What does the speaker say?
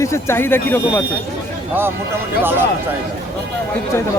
ইলিশের চাহিদা কিরকম আছে? হ্যাঁ, মোটামুটি ভালো আছে চাহিদা। খুব চাহিদা।